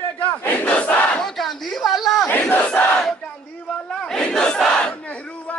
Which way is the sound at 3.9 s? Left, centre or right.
Left.